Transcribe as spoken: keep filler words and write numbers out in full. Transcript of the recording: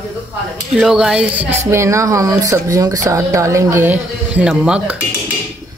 लो guys, इसमें ना हम सब्जियों के साथ डालेंगे नमक।